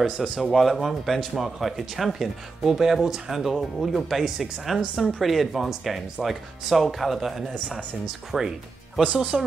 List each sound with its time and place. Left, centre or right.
0.0 s speech: centre
9.0 s speech: right